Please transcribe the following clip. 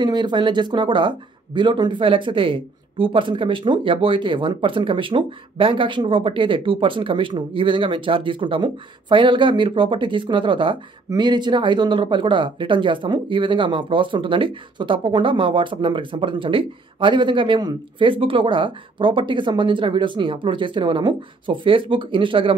మీరు ఫైనలైజ్ చేసుకున్నా కూడా బిలో 25 lakhs అయితే 2% కమిషను, అబోవ్ అయితే 1% commission, bank auction property అయితే 2% కమిషను. ఈ విధంగా మేము ఛార్జ్ తీసుకుంటాము. ఫైనల్గా మీరు ప్రాపర్టీ తీసుకున్న తర్వాత మీరు ఇచ్చిన 500 రూపాయలు కూడా రిటర్న్ చేస్తాము. ఈ విధంగా మా ప్రాసెస్ ఉంటుందండి. సో తప్పకుండా మా వాట్సాప్ నెంబర్కి సంప్రదించండి. అదేవిధంగా మేము ఫేస్బుక్లో కూడా ప్రాపర్టీకి సంబంధించిన వీడియోస్ని అప్లోడ్ చేస్తూనే ఉన్నాము. So Facebook, Instagram.